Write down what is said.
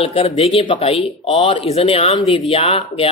कर देगें पकाई और इज़्न आम दे दिया गया।